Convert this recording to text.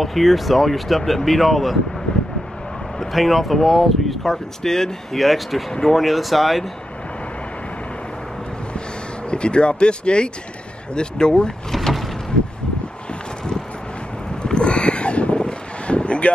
Here, so all your stuff doesn't beat all the paint off the walls. We use carpet instead. You got extra door on the other side. If you drop this gate or this door, you've got